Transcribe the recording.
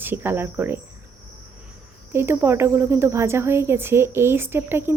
Colour করে। এই তো পরোটাগুলো কিন্তু ভাজা হয়ে গেছে। এই স্টেপটা কিন্তু।